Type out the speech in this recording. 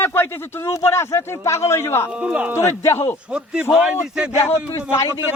কইতেছি তুমি উপরে আসলে তুমি পাগল হয়ে যাবা। তুমি দেখো সত্যি ভাই, নিচে দেখো তুমি চারিদিকে।